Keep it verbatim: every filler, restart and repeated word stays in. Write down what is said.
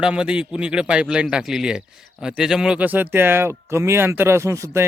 मध्ये इकून इकडे पाईपलाईन टाकलेली आहे. अ, त्याच्यामुळं कसं त्या कमी अंतर असून सुद्धा.